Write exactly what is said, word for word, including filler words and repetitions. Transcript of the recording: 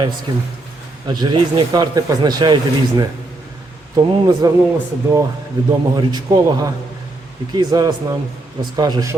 Дунаївським, адже різні карти позначають різне. Тому ми звернулися до відомого річколога, який зараз нам розкаже, що.